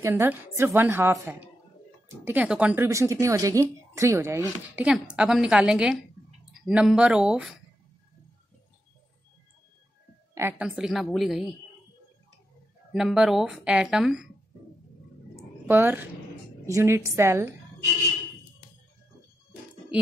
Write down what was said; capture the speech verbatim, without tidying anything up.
के अंदर सिर्फ वन हाफ है, ठीक है। तो कंट्रीब्यूशन कितनी हो जाएगी, थ्री हो जाएगी, ठीक है। अब हम निकालेंगे number of atoms, तो लिखना भूल ही गई, number of atom per unit cell।